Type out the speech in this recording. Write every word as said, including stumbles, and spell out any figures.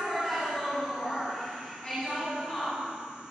Support that a little more and don't pump.